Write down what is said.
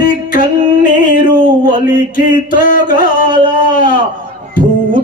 కన్నీరు ఒలికి తోగాల.